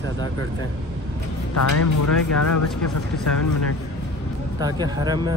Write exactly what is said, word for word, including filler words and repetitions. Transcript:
अदा करते हैं। टाइम हो रहा है ग्यारह बज के fifty seven minute, ताकि हरम में।